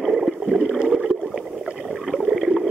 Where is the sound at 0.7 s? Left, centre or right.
Centre.